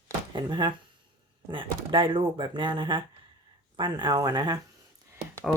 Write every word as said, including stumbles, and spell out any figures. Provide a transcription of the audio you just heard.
เห็นไหมคะ เนี่ยได้ลูกแบบเนี้ยนะคะ ปั้นเอาอะนะคะ